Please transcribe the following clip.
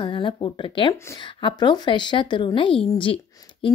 அதனால் போட்டிருக்கேன். அப்புறம் ஃப்ரெஷ்ஷாக திருவுன இஞ்சி.